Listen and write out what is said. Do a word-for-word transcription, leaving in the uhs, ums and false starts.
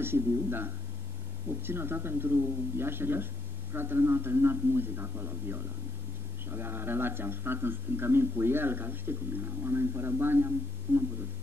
Sibiu. Da. Opțiunea ta pentru Iași, Iași? Fratele meu a terminat muzica acolo, viola, nu știu ce. Și avea relația, am stat în, în cămin cu el, ca să știi cum era, oameni fără bani, am, cum am putut.